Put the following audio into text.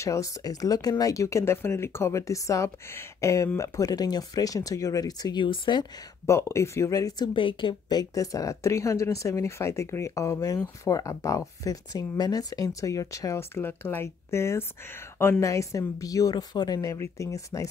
Shells is looking like. You can definitely cover this up and put it in your fridge until you're ready to use it. But if you're ready to bake it, bake this at a 375-degree oven for about 15 minutes until your shells look like this, all nice and beautiful, and everything is nice.